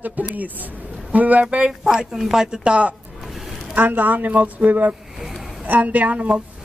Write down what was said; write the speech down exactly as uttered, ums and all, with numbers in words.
The police. We were very frightened by the dog and the animals we were and the animals.